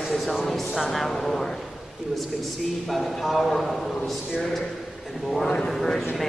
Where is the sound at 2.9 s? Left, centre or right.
Centre.